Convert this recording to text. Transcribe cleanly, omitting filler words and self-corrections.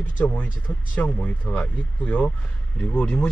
12.5인치 터치형 모니터가 있고요. 그리고 리무진.